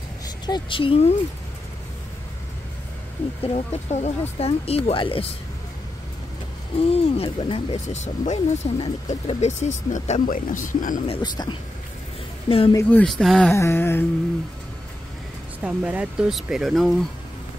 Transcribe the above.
Stretching. Y creo que todos están iguales. En algunas veces son buenos, en otras veces no tan buenos. No, no me gustan. No me gustan. Están baratos, pero no.